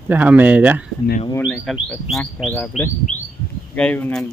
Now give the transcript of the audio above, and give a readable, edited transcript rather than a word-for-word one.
અમે રહ્યા અને હું ને કલ્પેશ નાખતા હતા આપણે ગાયું.